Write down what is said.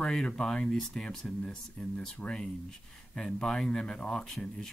Afraid of buying these stamps in this range, and buying them at auction is